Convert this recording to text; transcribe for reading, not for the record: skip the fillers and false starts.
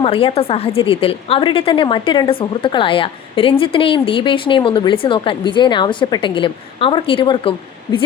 അറിയാത്ത സാഹചര്യത്തിൽ അവരുടെ തന്നെ മറ്റ് രണ്ട് സുഹൃത്തുക്കളായ രഞ്ജിത്തിനെയും ദീപേഷിനെയും ഒന്ന് വിളിച്ചു നോക്കാൻ വിജയൻ ആവശ്യപ്പെട്ടെങ്കിലും അവർക്കിരുവർക്കും